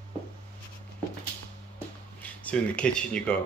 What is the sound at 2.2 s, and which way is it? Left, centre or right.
Speech, centre.